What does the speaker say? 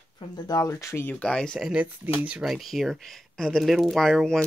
From the Dollar Tree, you guys, and it's these right here, the little wire ones.